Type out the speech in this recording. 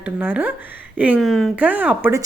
అంటున్నారు. ఇంకా అప్పుడు.